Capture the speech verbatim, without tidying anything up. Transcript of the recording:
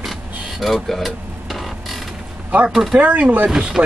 Oh, God. Are preparing legislation.